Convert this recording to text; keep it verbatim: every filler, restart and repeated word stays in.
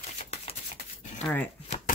All right.